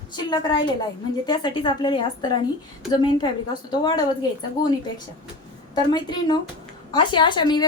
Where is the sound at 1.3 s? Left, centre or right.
Centre.